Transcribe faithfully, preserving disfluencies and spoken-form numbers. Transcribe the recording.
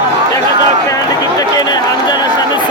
দেখা যাক পেনাল্টি কিকটা কে নেয়, হামজা না শামীম।